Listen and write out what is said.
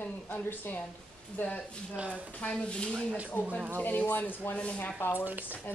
Understand that the time of the meeting that's open to anyone is 1.5 hours, and.